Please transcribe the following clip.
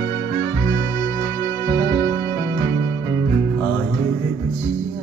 他的车。